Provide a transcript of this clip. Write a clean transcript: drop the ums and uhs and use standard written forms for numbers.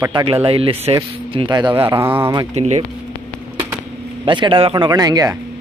ಪಟ್ಟಾಗಳೆಲ್ಲ ಇಲ್ಲಿ ಸೇಫ್ ತಿಂತಾ ಇದ್ದಾವೆ, ಆರಾಮಾಗಿ ತಿನ್ನಲಿ. ಬ್ಯಾಸ್ಕೆಟ್ ಹಾಕೊಂಡು ಹೋಗೋಣ ಹೆಂಗೆ?